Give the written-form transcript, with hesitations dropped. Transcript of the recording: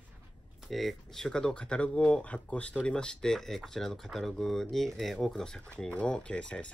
秋華洞カタログを発行しておりまして、こちらのカタログに多くの作品を掲載さ